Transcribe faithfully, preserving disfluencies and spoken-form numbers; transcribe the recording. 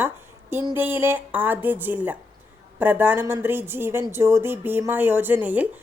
ഇന്ത്യയിലെ ആദ്യ ജില്ല. പ്രധാനമന്ത്രി ജീവൻ ജ്യോതി ബീമാ യോജനയിൽ.